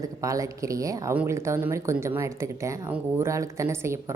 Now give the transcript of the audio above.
அதுக்கு பாலக்கீரையை அவங்களுக்கு தகுந்த மாதிரி கொஞ்சமாக எடுத்துக்கிட்டேன். அவங்க ஒரு ஆளுக்கு தானே செய்ய போகிறோம்.